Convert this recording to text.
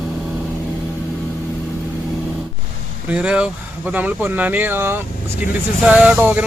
പ്രിയരെ, അപ്പോൾ നമ്മൾ പൊന്നാനി സ്കിൻ ഡിസീസ് ആയ ഡോഗിനെ.